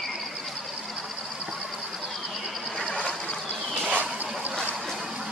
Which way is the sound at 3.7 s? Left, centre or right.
Right.